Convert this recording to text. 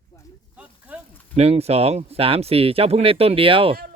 หนึ่งสองสามสี่เจ้าเพิ่งได้ต้นเดียว